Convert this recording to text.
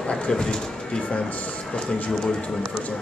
Activity, defense, the things you alluded to in the first half.